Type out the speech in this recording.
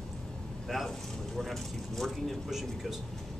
Battle. We're gonna have to keep working and pushing because